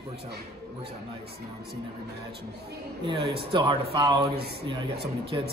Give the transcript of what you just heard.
Works out nice, you know, seeing every match, and you know, it's still hard to follow because you know you got so many kids.